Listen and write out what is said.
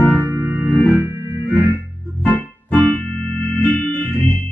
(no speech)